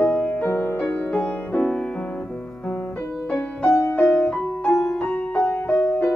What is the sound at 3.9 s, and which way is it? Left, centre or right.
Music, left.